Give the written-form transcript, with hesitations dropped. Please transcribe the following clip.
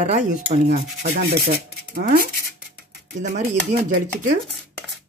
Use பண்ணுங்கள், அதுதான் better. இந்த மாதிரி இதையும் ஜலிச்சுட்டு.